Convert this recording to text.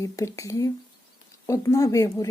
Петлі, одна виворітня.